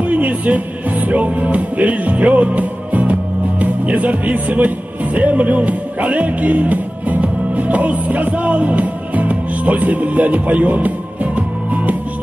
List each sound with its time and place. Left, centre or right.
0.0 s music: right